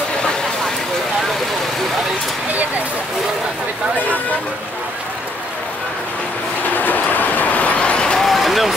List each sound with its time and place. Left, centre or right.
6.7 s vehicle: left
8.2 s vehicle: centre